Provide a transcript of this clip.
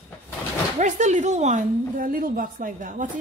Where's the little one? The little box like that. What's